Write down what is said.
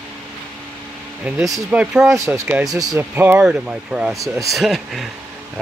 And this is my process, guys. This is a part of my process.